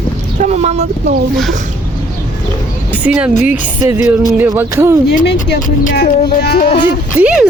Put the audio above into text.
Tamam, anladık ne oldu. Sinem büyük hissediyorum diyor, bakalım. Yemek yapın geldi ya. Ciddi.